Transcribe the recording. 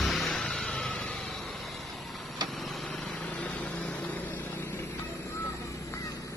(no speech)